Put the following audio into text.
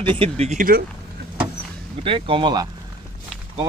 ডিকিটো গোটেই কমলা।